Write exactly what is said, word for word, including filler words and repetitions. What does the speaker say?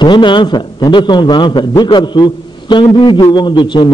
Tenansa, tende songzansa, dikapsu, kyangbu ki wangdu chen.